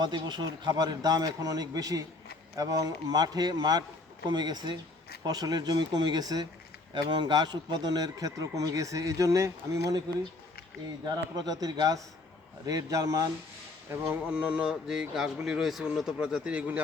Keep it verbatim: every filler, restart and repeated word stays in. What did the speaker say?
গবাদি পশুর খাবারের দাম এখন অনেক বেশি এবং মাঠে মাঠ কমে গেছে, ফসলের জমি কমে গেছে এবং ঘাস উৎপাদনের ক্ষেত্র কমে গেছে। এই জন্যে আমি মনে করি এই যারা প্রজাতির গাছ, রেড জার্মান এবং অন্যান্য যে গাছগুলি রয়েছে উন্নত প্রজাতির, এগুলি।